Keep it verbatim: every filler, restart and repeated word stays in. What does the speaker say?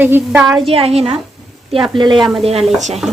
ही डाळ जी आहे ना ती आपल्याला यामध्ये घालायची आहे.